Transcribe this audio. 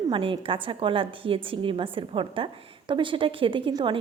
মানে কাঁচা কলা দিয়ে চিংড়ি মাছের ভর্তা। তবে সেটা খেতে কিন্তু অনেক।